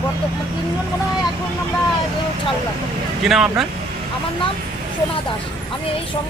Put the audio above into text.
বর্তমান তিনজন মনে হয় এখন আমরা ছাড়লাম। কি নাম আপনার? আমার নাম সোনা দাস। আমি এই।